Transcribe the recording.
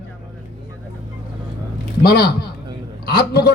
మన ఆత్మకూరు.